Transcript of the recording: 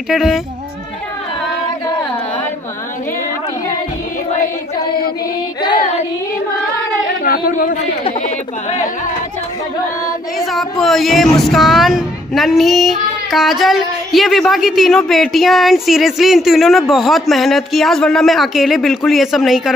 है। आप ये मुस्कान, नन्ही, काजल, ये विभा की तीनों बेटियां and seriously in तीनों ने बहुत मेहनत की आज, वरना मैं अकेले बिल्कुल ये सब नहीं कर।